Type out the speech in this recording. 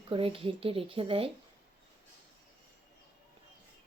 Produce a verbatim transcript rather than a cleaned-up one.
করে ঘেঁটে রেখে দেয়।